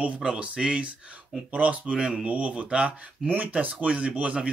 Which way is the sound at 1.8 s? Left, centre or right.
Right.